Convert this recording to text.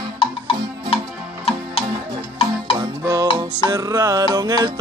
Cuando cerraron el